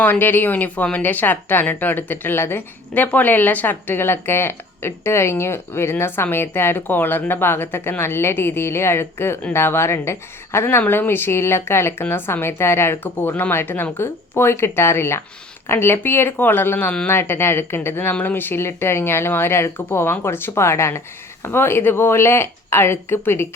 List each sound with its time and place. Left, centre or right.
0.0 s speech: left